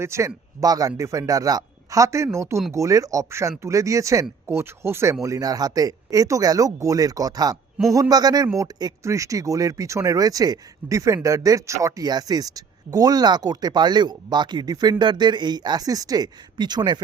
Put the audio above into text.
হয়েছেন বাগান ডিফেন্ডাররা। হাতে নতুন গোলের অপশন তুলে দিয়েছেন কোচ হোসে মলিনার হাতে। এ তো গেল গোলের কথা। মোহনবাগানের মোট 31টি গোলের পিছনে রয়েছে ডিফেন্ডারদের 6টি অ্যাসিস্ট। গোল না করতে পারলেও বাকি ডিফেন্ডারদের এই অ্যাসিস্টে পিছনে।